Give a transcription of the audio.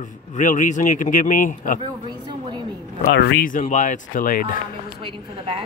real reason you can give me? A real reason? What do you mean? A reason why it's delayed. It was waiting for the bag.